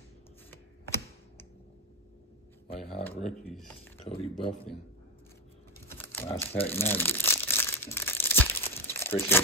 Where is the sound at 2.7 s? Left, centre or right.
Left.